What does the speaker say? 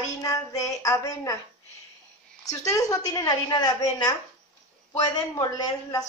Harina de avena. Si ustedes no tienen harina de avena, pueden moler las